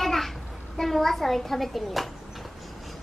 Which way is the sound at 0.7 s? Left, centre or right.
Centre.